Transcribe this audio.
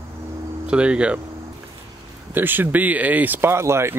So there you go. There should be a spotlight.